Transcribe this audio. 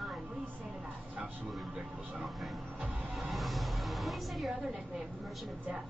What do you say to that? Absolutely ridiculous. I don't paint. What do you say to your other nickname, the Merchant of Death?